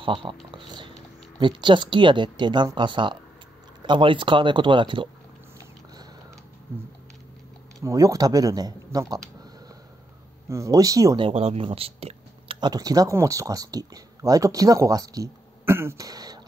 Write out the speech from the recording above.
はは。めっちゃ好きやでってなんかさ、あまり使わない言葉だけど。うん。もうよく食べるね。なんか、うん、美味しいよね、わらび餅って。あと、きなこ餅とか好き。割ときなこが好き。